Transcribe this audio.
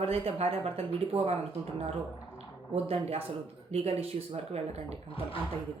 ఎవరైతే భార్యాభర్తలు విడిపోవాలనుకుంటున్నారో వద్దండి, అసలు లీగల్ ఇష్యూస్ వరకు వెళ్ళకండి. అంత అంత ఇదిగా.